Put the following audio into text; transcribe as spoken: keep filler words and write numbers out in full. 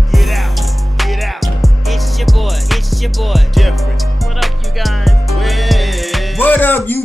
Get out, get out. It's your boy, it's your boy Jeffrey. What up, you guys? What up, you?